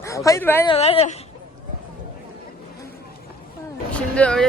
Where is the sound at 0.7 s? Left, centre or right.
Left.